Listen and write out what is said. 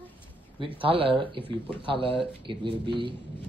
With color, if you put color, it will be